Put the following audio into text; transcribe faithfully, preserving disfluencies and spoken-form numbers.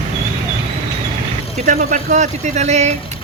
చిట్టమ్మ పట్టుకో చిట్టి తల్లి.